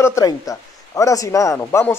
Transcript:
30. Ahora sí, nada, nos vamos.